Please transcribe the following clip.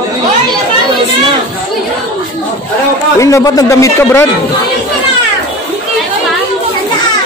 Uy, dapat nagdamit ka, Brad.